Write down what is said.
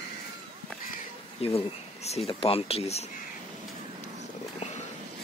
You will see the palm trees. So.